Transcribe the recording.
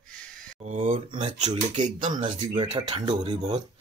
और मैं चूल्हे के एकदम नज़दीक बैठा, ठंड हो रही बहुत।